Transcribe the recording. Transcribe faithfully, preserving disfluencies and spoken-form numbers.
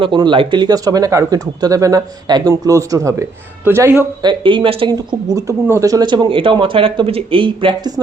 কোনো live telecast হবে না, কারোকে ঢুকতে দেবে না, একদম ক্লোজ ডোর হবে। তো যাই হোক, এই ম্যাচটা কিন্তু খুব গুরুত্বপূর্ণ হতে চলেছে এবং এটাও মাথায় রাখতে হবে যে এই প্র্যাকটিস।